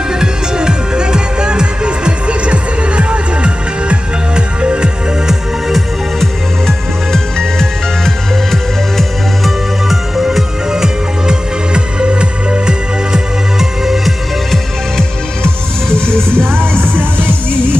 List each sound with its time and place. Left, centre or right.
0.2 s music: centre
5.7 s music: centre
6.6 s music: centre
10.7 s music: centre
16.2 s music: right